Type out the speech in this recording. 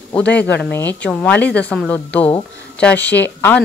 उदयगढ़ में 44.2, चाशे।